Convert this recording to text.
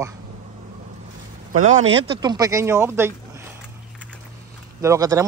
Pues nada, mi gente, esto es un pequeño update de lo que tenemos.